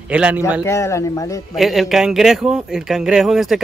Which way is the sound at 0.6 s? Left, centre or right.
Centre.